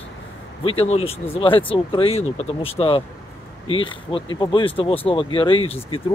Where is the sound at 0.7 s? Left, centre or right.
Left.